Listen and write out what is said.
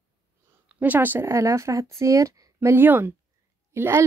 مش 10,000، راح تصير مليون. الألف.